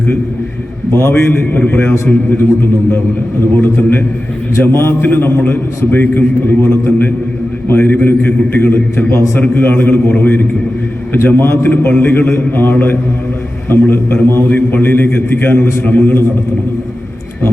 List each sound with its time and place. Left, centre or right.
0.9 s a man's voice: left
15.9 s a man's voice: left